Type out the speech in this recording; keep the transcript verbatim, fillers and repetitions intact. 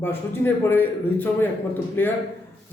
বা সচিনের পরে রোহিত শর্মাই একমাত্র প্লেয়ার।